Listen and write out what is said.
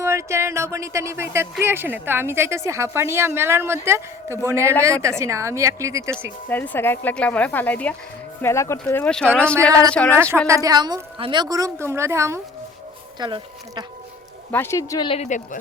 আমার চ্যানেল নবনীতা নিবেদিতা ক্রিয়েশনে। তো আমি যাইতেছি হাপানিয়া মেলার মধ্যে, তো বোনের লয়ে যাইতাছি না, আমি একলি যাইতাছি। যাইতেছে একলা একলা আমরা ফালাই দিয়া মেলা করতে যাবো। সরস মেলা, সরস মেলা দেখামু, আমিও ঘুরুম, তোমরা দেখামু। চলো এটা বাঁশির জুয়েলারি দেখবো।